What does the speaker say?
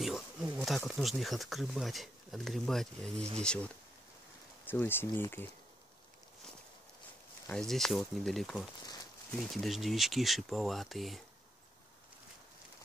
И вот так вот нужно их отгребать, и они здесь вот целой семейкой. А здесь вот недалеко, видите, дождевички шиповатые.